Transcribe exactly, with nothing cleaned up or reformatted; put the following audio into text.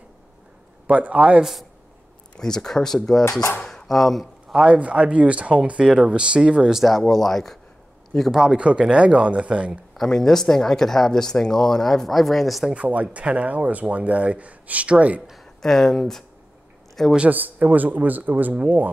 But I've, these are cursed glasses. Um, I've, I've used home theater receivers that were like, you could probably cook an egg on the thing. I mean, this thing, I could have this thing on. I've, I've ran this thing for like ten hours one day straight. And it was just, it was, it was, it was warm.